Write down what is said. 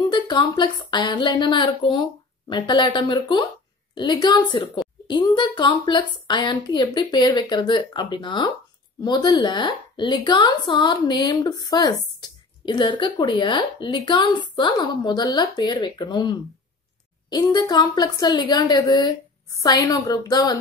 இந்த காம்ப்ளெக்ஸ் அயான்ல என்னென்ன இருக்கும்? மெட்டல் ஆட்டம் இருக்கும், லிகான்ஸ் இருக்கும். இந்த காம்ப்ளெக்ஸ் அயானுக்கு எப்படி பேர் வைக்கிறது அப்படின்னா, முதல்ல ligands R named first. இதுல இருக்கக்கூடிய லிகான்ஸ் தான் நம்ம முதல்ல பேர் வைக்கணும். இந்த காம்ப்ளெக்ஸ்ல லிகாண்ட் எது? சைனோ குரூப் தான்.